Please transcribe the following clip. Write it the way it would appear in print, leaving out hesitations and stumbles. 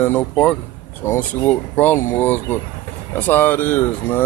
No parking. So I don't see what the problem was, but that's how it is, man.